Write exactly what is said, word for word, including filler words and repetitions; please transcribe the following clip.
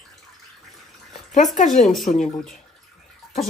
Расскажи им что-нибудь. Скажи.